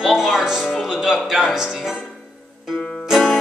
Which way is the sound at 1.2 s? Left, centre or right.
Centre.